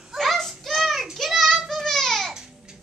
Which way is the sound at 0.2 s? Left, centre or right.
Centre.